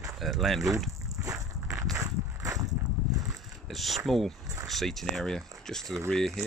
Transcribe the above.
landlord. There's a small seating area just to the rear here.